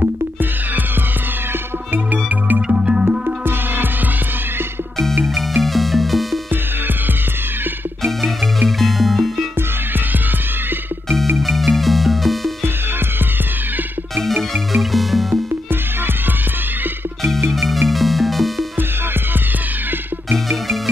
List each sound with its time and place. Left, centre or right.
2.2 s music: right
2.7 s music: right
3.4 s music: right
5.2 s music: centre
8.6 s music: centre
11.3 s music: centre
14.5 s music: centre
17.5 s music: centre
20.4 s music: centre